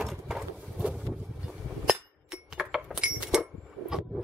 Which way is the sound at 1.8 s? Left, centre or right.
Centre.